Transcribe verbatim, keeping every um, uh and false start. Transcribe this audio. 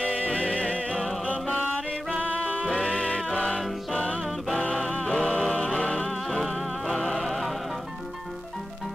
With a mighty ransom band, ransom band.